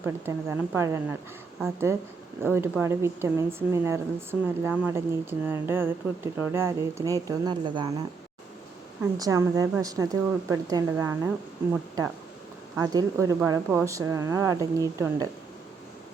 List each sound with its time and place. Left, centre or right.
0.0 s a woman's voice: centre
9.1 s a woman's voice: centre